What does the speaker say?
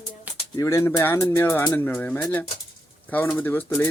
ઈવડે ને ભાઈ આનંદ મેળો, આનંદ મેળો એમાં, એટલે ખાવાનું બધી વસ્તુ લઈ.